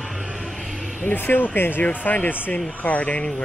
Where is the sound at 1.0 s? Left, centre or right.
Left.